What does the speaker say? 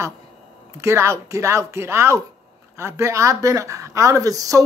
Get out, get out, get out. I've been out of it so